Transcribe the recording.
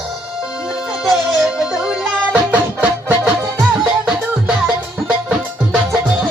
নাচে দেব দুলালি, নাচে দেব দুলালি, নাচে।